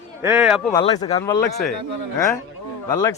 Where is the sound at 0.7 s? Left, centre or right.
Centre.